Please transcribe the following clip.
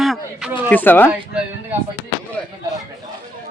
తీస్తావా? ఇప్పుడు అది ఉంది కాబట్టి.